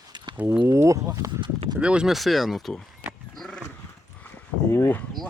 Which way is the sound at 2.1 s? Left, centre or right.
Centre.